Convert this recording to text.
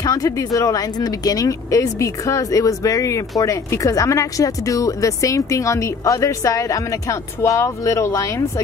Counted these little lines in the beginning is because it was very important, because I'm gonna actually have to do the same thing on the other side. I'm gonna count 12 little lines.